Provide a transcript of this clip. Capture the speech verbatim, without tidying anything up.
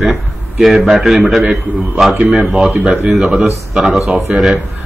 हैं कि battery limiter एक वाकई में बहुत ही बेहतरीन ज़बरदस्त तरह का सॉफ्टवेयर है।